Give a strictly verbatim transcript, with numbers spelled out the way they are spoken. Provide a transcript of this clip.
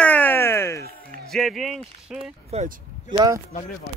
Jest! dziewięć trzy. Słuchajcie, ja Nagrywaj.